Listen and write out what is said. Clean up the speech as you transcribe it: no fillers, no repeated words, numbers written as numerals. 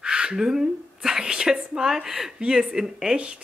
schlimm, sage ich jetzt mal, wie es in echt